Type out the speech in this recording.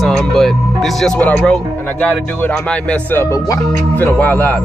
But this is just what I wrote, and I gotta do it. I might mess up, but what? Finna wild out.